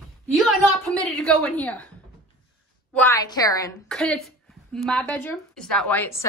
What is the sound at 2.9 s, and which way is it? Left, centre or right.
A woman's voice, centre.